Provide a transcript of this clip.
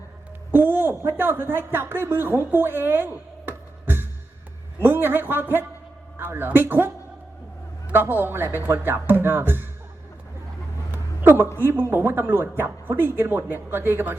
กูพระเจ้าสุดท้ายจับด้วยมือของกูเอง มึงอย่าให้ความเท็จ เอาเหรอ ติดคุก ก็พระองค์แหละเป็นคนจับ ก็เมื่อกี้มึงบอกว่าตำรวจจับเขาได้ยินกันหมดเนี่ย ก็ที่กำลัง